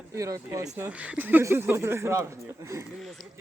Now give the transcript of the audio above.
Іра класна. Дуже добре. Справжні.